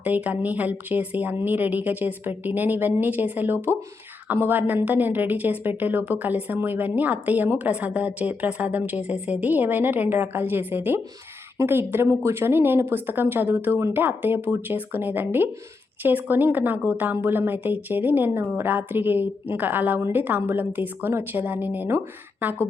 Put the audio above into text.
అత్తయ్యకి అన్నీ హెల్ప్ చేసి అన్నీ రెడీగా చేసి పెట్టి, నేను ఇవన్నీ చేసేలోపు అమ్మవారిని అంతా నేను రెడీ చేసి పెట్టేలోపు కలసము ఇవన్నీ అత్తయ్యేమో ప్రసాదం చేసేసేది. ఏవైనా రెండు రకాలు చేసేది. ఇంకా ఇద్దరము కూర్చొని నేను పుస్తకం చదువుతూ ఉంటే అత్తయ్య పూజ చేసుకునేదండి. చేసుకొని ఇంకా నాకు తాంబూలం అయితే ఇచ్చేది. నేను రాత్రికి ఇంకా అలా ఉండి తాంబూలం తీసుకొని వచ్చేదాన్ని నేను. నాకు.